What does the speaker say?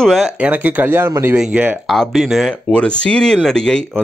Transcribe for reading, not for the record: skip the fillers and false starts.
எனக்கு கல்யாணம் பண்ணி வைங்க அப்படின்னு ஒரு சீரியல் நடிகை.